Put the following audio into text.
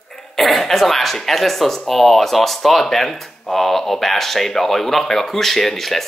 Ez a másik, ez lesz az asztal bent a belsejébe a hajónak, meg a külsején is lesz.